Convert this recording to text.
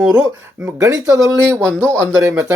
3, ಗಣಿತದಲ್ಲಿ 1, ಅಂದರೆ.